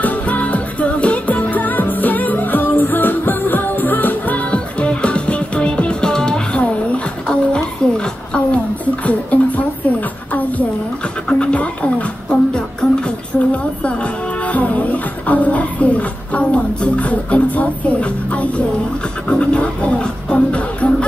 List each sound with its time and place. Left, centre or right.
0.0 s music: left; by 6.6 s centre
6.6 s a sound: left
9.0 s music: left
11.2 s music: left
13.3 s a sound: left
13.8 s music: left